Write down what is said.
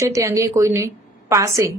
તે અંગે કોઈની પાસે.